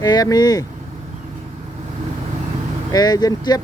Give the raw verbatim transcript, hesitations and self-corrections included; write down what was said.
แอร์มี แอร์เย็นเจี๊ยบ。